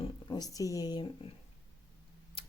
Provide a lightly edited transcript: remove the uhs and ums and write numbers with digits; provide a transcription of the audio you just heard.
Ось цієї.